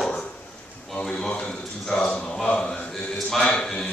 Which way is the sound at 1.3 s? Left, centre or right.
Left.